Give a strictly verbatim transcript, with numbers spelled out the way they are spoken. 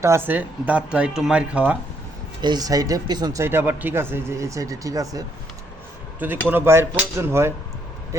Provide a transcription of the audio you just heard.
আছে, দাঁতটা একটু মার খাওয়া এই সাইডে, পিছন সাইডে আবার ঠিক আছে, এই যে এই সাইডে ঠিক আছে। যদি কোনো বাইরের প্রয়োজন হয়।